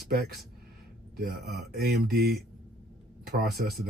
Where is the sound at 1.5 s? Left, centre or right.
Right.